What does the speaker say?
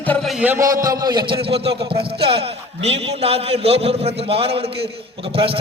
తర్వాత ఏమవుతామో, ఎచ్చరిపోతావు ఒక ప్రశ్న నీకు నాకు లోపల ప్రతి మానవునికి ఒక ప్రశ్న.